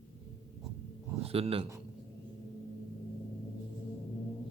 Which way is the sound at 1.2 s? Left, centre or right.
Right.